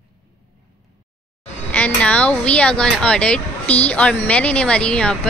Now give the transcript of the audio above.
And now we are gonna order tea और मैं लेने वाली हूँ यहाँ पर।